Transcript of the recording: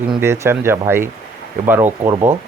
দিয়েছেন যে ভাই এবারও করব।